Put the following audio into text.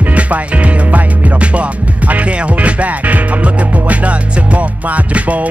Me, fighting me, inviting me to fuck. I can't hold it back. I'm looking for a nut to off my jabot.